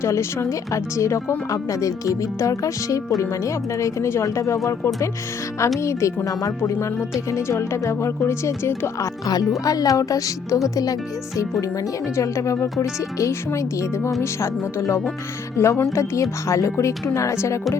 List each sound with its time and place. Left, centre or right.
0.0 s speech: left
5.8 s speech: left
7.3 s speech: left
9.2 s speech: left
12.1 s speech: left